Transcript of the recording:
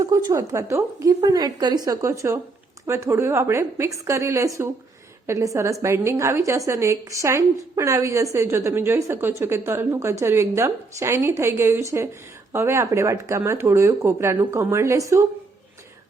શકો છો અથવા તો ઘી પણ એડ કરી શકો છો. હવે થોડું એવું આપણે મિક્સ કરી લેશું એટલે સરસ બાઇન્ડિંગ આવી જશે અને એક શાઇન પણ આવી જશે. જો તમે જોઈ શકો છો કે તલનું કચરિયું એકદમ શાઇની થઈ ગયું છે. હવે આપણે વાટકામાં થોડું એવું કોપરાનું કમળ લેશું.